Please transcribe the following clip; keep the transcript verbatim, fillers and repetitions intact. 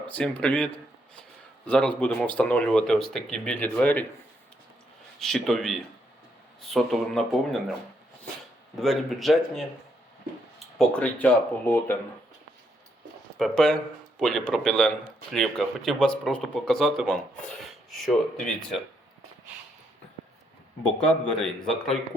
Всім привіт! Зараз будемо встановлювати ось такі білі двері щитові з сотовим наповненням. Двері бюджетні, покриття полотен П П, поліпропілен, плівка. Хотів вас просто показати вам, що, дивіться, бока дверей за крайку.